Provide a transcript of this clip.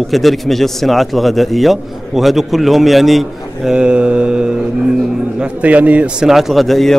وكذلك في مجال الصناعات الغذائية، وهادو كلهم يعني حتى يعني الصناعات الغذائية.